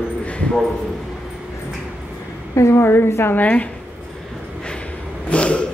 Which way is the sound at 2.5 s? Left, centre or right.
Left.